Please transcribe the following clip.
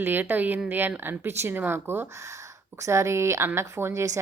Late అయ్యింది అని అనిపించింది మాకు. ఒకసారి అన్నకు ఫోన్ చేశాను.